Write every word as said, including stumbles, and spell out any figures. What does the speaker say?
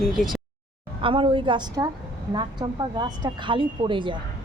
গেছি। আমার ওই গাছটা, নাগচম্পা গাছটা খালি পড়ে যায়।